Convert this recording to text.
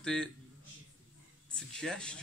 The suggestion.